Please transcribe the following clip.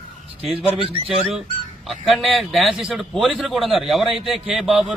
Stage permission ఇచ్చారు. అక్కడనే dance చేసేటప్పుడు పోలీసులు కూడా ఉన్నారు. ఎవరైతే కె బాబు.